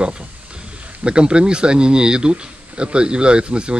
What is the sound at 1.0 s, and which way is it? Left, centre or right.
Speech, right.